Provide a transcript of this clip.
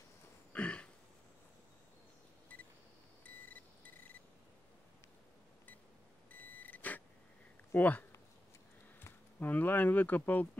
О! Онлайн выкопал.